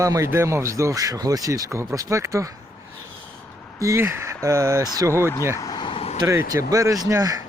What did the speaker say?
Ми йдемо вздовж Голосіївського проспекту. І сьогодні 3 березня.